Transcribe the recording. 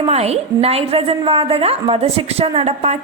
Nitrogen വാതക വധശിക്ഷ നടപ്പാക്കിയ.